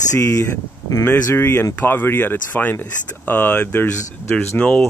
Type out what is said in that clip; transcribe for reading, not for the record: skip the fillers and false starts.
See misery and poverty at its finest. There's no